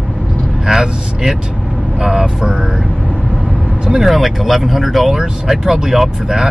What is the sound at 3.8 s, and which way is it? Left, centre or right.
Speech, centre.